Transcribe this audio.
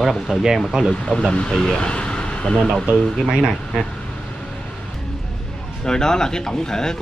Ra một thời gian mà có lượng khách ổn định thì mình nên đầu tư cái máy này ha. Rồi đó là cái tổng thể.